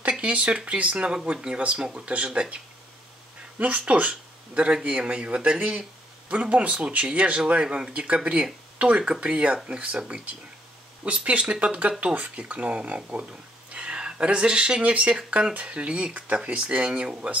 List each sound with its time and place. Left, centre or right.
0.2 s speech: right
3.5 s speech: right
4.1 s speech: centre